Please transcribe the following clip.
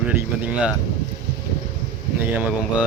அடிக்கு பார்த்தீங்களா? இன்றைக்கி நமக்கு 9வது.